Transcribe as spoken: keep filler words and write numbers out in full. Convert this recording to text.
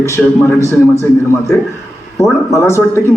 प्रेक्षक, मराठी सिनेमाचे निर्माते. पण मला असं वाटतं की.